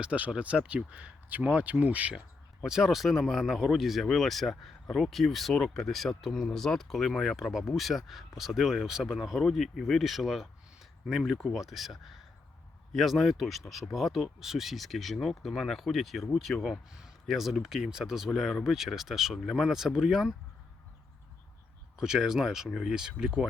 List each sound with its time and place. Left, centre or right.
0.0 s speech: centre
2.6 s speech: centre
21.9 s speech: centre